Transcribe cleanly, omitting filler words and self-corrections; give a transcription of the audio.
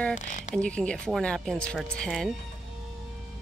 And you can get 4 napkins for 10.